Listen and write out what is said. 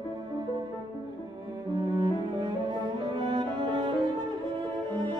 (no speech)